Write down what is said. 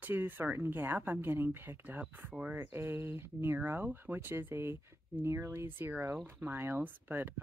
To Thornton Gap, I'm getting picked up for a Nero, which is a nearly 0 miles, but